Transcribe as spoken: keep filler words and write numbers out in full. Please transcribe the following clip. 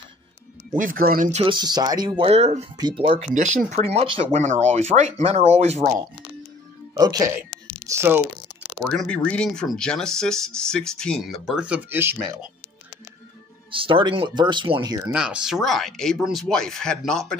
We've grown into a society where people are conditioned pretty much that women are always right, men are always wrong. Okay, so we're gonna be reading from Genesis sixteen, the birth of Ishmael. Starting with verse one here. Now, Sarai, Abram's wife, had not been